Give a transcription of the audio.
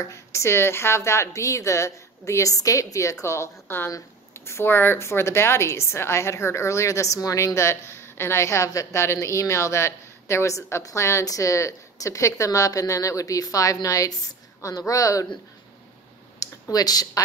To have that be the escape vehicle for the baddies. I had heard earlier this morning that, and I have that in the email, that there was a plan to pick them up and then it would be 5 nights on the road, which